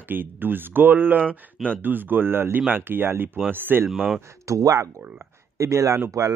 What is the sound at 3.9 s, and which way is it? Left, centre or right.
Speech, centre.